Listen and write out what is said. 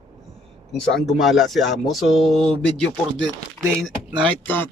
Kung saan gumala si Amo. So video for the day night.